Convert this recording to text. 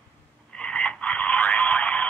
Pray for you.